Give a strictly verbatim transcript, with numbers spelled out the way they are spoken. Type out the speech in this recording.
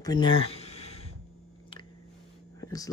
In there. It's